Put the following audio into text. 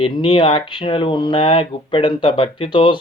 ఎన్ని ఆక్షలు ఉన్నా గుప్పెడంత భక్తితో.